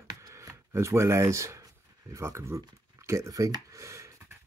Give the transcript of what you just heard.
As well as, if I could get the thing,